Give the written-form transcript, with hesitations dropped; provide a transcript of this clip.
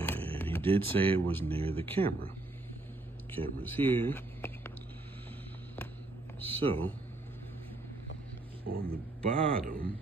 And he did say it was near the camera. Camera's here. So on the bottom,